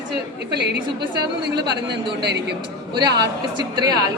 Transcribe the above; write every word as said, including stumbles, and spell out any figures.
ഇപ്പൊ lady super star എന്ന് നിങ്ങൾ പറയുന്നത് എന്തുകൊണ്ടായിരിക്കും? ഒരു ആർട്ടിസ്റ്റ് ഇത്രയും ആൾ.